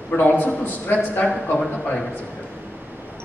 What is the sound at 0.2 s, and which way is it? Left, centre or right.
A man's voice, left.